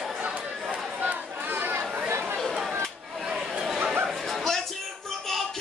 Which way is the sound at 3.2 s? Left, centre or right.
Centre.